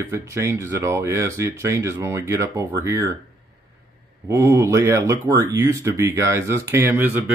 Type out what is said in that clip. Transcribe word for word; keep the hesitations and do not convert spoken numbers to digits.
If it changes at all. Yeah, see, it changes when we get up over here. Ooh, yeah, look where it used to be, guys. This cam is a bit